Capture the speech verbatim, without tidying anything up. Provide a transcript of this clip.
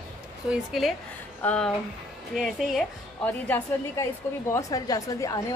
सो इसके लिए आ, ये ऐसे ही है। और ये जासवंती का, इसको भी बहुत सारे जासवंती आने।